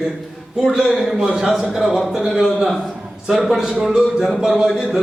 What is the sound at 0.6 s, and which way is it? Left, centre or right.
A man's voice, centre.